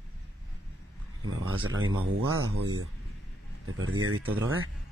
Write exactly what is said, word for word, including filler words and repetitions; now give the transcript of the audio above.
Y me vas a hacer la misma jugada, jodido. Te perdí de vista otra vez.